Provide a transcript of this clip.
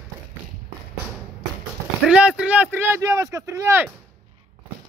Стреляй, стреляй, стреляй, девочка, стреляй!